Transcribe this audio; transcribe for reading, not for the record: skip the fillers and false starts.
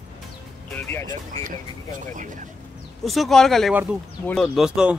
जल्दी आ जा, उसको कॉल कर ले एक बार तू बोल। तो दोस्तों।